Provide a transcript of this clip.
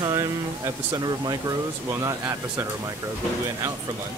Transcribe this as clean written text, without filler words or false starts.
Time at the center of Micros. Well, not at the center of Micros, but we went out for lunch.